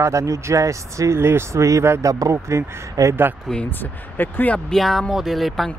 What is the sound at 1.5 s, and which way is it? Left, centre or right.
Speech, right.